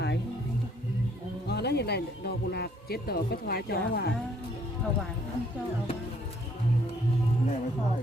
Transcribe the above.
อ๋อแล้วอย่างไรดอกกุหลาบ7 ดอกก็ถวายเจ้าอาวาส ถวายท่านเจ้าอาวาส ขอ